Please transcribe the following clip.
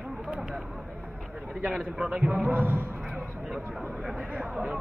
Jadi jangan disemprot lagi, Bang.